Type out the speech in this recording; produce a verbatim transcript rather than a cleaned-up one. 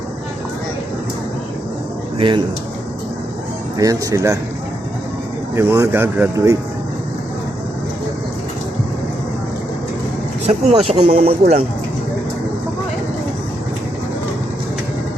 Ayan oh. Ayan sila. Yung mga gagraduate. Saan pumasok ang mga magulang? Baka ito.